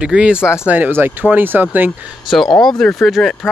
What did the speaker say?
degrees. Last night it was like 20 something. So all of the refrigerant